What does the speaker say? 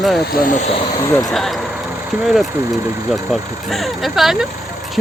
Ayaklarına sağlık. Güzel. Kim öğretti böyle güzel park etmeyi? Efendim?